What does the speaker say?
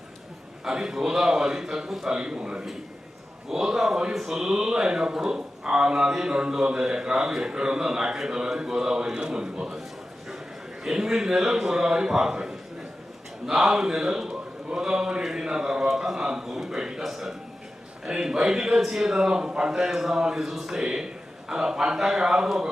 అది గోదావరి తగ్గు కలిగి ఉన్నది. గోదావరి ఫుల్ అయినప్పుడు ఆ నది 200 ఎకరాలు ఎక్కడుందో నాకే తెలియదు, గోదావరిలో మునిగిపోతుంది. 8 నెలలు గోదావరి పారుతుంది. 4 నెలలు గోదావరి ఎండిన తర్వాత నా భూమి బయటికి వస్తుంది. నేను బయటికి వచ్చి ఏదైనా పంట వేద్దామని చూస్తే అలా పంట కాదు, ఒక.